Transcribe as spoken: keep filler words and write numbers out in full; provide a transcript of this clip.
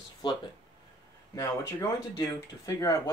Flip it. Now what you're going to do to figure out what